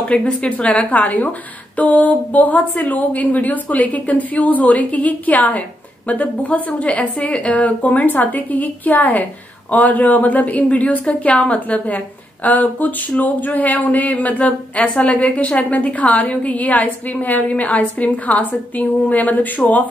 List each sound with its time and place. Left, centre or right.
0.1 s a woman's voice: left